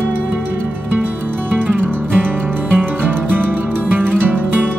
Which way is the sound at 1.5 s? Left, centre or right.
Right.